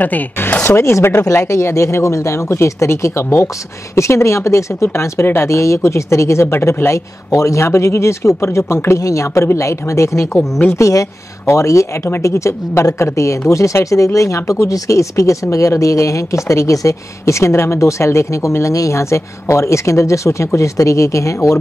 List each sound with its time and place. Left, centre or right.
0.0 s speech: left
0.7 s speech: left
1.2 s speech: left
3.9 s speech: left
5.2 s speech: left
6.5 s speech: left
7.6 s speech: left
10.7 s speech: left
13.5 s speech: left